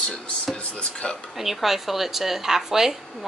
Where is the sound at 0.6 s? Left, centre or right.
Left.